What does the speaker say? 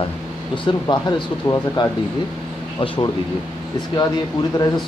है। तो सिर्फ बाहर इसको थोड़ा सा काट दीजिए और छोड़ दीजिए। इसके बाद ये पूरी तरह से।